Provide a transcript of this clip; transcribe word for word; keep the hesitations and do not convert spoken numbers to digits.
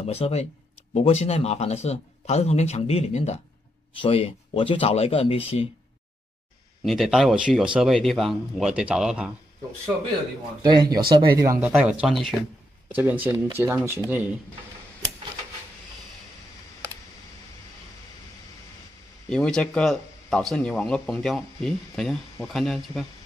么设备。不过现在麻烦的是，它是通电墙壁里面的，所以我就找了一个 N P C。你得带我去有设备的地方，我得找到他。有设备的地方。对，有设备的地方都带我转一圈。这边先接上巡线仪，因为这个导致你网络崩掉。咦，等一下，我看一下这个。